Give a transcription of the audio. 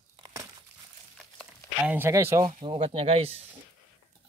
Ayan siya guys, oh, yung ugat niya guys.